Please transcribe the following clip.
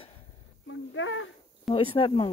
Mangga. No, it's not mangga.